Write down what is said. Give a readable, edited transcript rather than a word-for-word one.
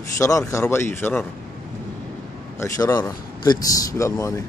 شرارة كهربائية، شرارة، هاي شرارة Blitz بالألماني.